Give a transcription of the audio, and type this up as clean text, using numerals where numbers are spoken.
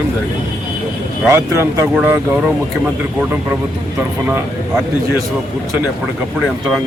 జరిగింది. రాత్రి అంతా కూడా గౌరవ ముఖ్యమంత్రి కూటమి ప్రభుత్వం తరఫున ఆర్టీజీఎస్లో కూర్చొని ఎప్పటికప్పుడు యంత్రాంగం.